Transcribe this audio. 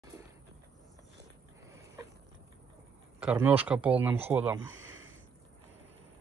Кормежка полным ходом.